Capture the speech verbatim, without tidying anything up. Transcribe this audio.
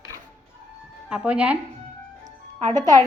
അപ്പോൾ ഞാൻ അടുത്ത.